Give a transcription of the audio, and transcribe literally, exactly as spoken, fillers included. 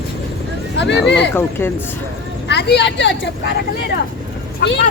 The local kids.